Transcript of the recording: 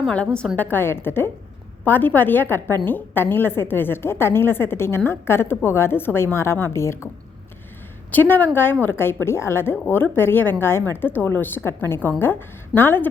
அளவும் சுண்டைக்காய் எடுத்துகிட்டு பாதி பாதியாக கட் பண்ணி தண்ணியில் சேர்த்து வச்சுருக்கேன். தண்ணியில் சேர்த்துட்டிங்கன்னா கருத்து போகாது, சுவை மாறாமல் அப்படியே இருக்கும். சின்ன வெங்காயம் ஒரு கைப்பிடி அல்லது ஒரு பெரிய வெங்காயம் எடுத்து தோல் வச்சு கட் பண்ணிக்கோங்க. 4-5.